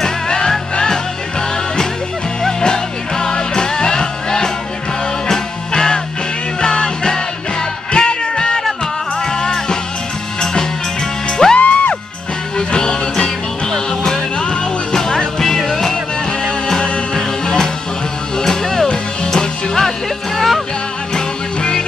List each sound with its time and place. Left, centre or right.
2.6 s music: left
5.7 s music: left
7.9 s music: left
11.5 s music: left
12.5 s music: left
14.4 s music: left
15.0 s music: centre
16.8 s music: left
18.4 s music: centre
20.3 s music: centre